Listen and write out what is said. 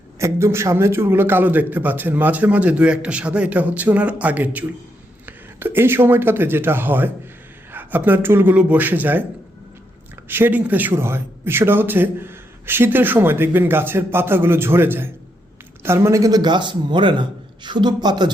একদম সামনে চুলগুলো কালো দেখতে পাচ্ছেন, মাঝে মাঝে দু একটা সাদা, এটা হচ্ছে ওনার আগের চুল। তো এই সময়টাতে যেটা হয়, আপনার চুলগুলো বসে যায়, শেডিং ফেজ শুরু হয়। বিষয়টা হচ্ছে শীতের সময় দেখবেন গাছের পাতাগুলো ঝরে যায়, তার মানে কিন্তু গাছ মরে না, শুধু পাতা।